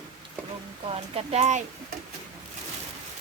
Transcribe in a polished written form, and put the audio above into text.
ปรุงก่อนก็ได้